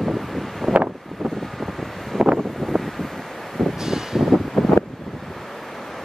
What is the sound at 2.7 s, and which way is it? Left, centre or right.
Wind noise, centre.